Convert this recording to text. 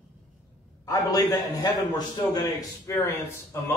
I believe that in heaven we're still going to experience emotions.